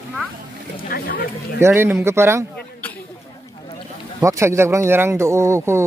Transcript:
Iarangde nimgiparang. Wak cha·gijagiparang iarang do·oko.